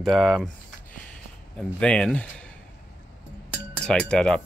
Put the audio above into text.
And then take that up.